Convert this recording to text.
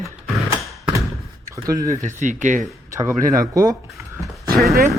각도 조절 될 수 있게 작업을 해놨고, 최대